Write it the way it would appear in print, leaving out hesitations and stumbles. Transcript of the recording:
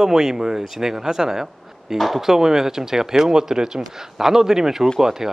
모임을 진행을 하잖아요. 이 독서 모임에서 좀 제가 배운 것들을 좀 나눠드리면 좋을 것 같아요.